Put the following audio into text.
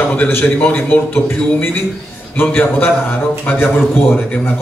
Delle cerimonie molto più umili, non diamo denaro, ma diamo il cuore, che è una